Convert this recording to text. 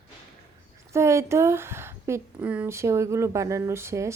তো এই তো সেওইগুলো বানানো শেষ।